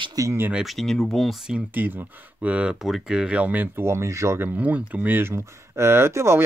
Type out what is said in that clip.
Bestinha, não é? Bestinha no bom sentido, porque realmente o homem joga muito mesmo. Teve ali